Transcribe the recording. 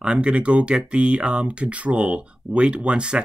I'm going to go get the control. Wait 1 second.